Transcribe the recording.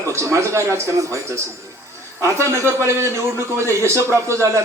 पक्ष माझं काय राजकारणात व्हायचं असेल तर. आता नगरपालिकेच्या निवडणुकीमध्ये यश प्राप्त झालं.